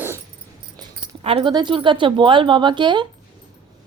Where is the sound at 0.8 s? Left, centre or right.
Right.